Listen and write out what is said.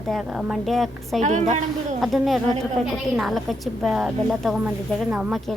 ಮಂಡ್ಯ ಸೈಡಿಂದ. ಅದನ್ನೇ 60 ರೂಪಾಯಿ ಕೊಟ್ಟು 4 ಅಚ್ಚು ಬೆಲ್ಲ ತೊಗೊಂಬಂದಿದ್ದೇವೆ. ನಮ್ಮಮ್ಮ.